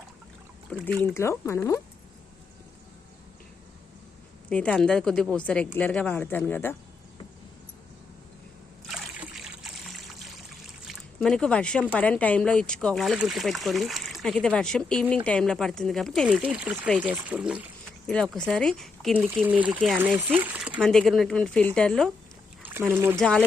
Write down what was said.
ఇప్పుడు దీంట్లో మనము, నేనైతే అందరి కొద్ది పోస్తా, రెగ్యులర్గా వాడతాను కదా. మనకు వర్షం పడని టైంలో ఇచ్చుకోవాలి, గుర్తుపెట్టుకోండి. నాకైతే వర్షం ఈవినింగ్ టైంలో పడుతుంది కాబట్టి నేనైతే ఇప్పుడు స్ప్రే చేసుకుంటున్నాను. ఇలా ఒకసారి కిందికి మీదికి అనేసి మన దగ్గర ఉన్నటువంటి ఫిల్టర్లో మనము జాల.